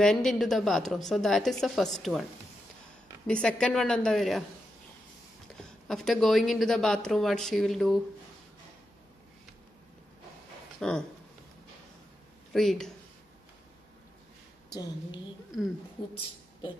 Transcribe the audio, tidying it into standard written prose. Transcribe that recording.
Went into the bathroom. So that is the first one. The second one എന്താ വരിക? After going into the bathroom, what she will do? ആ, read. Jenny puts the